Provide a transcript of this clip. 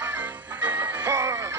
4.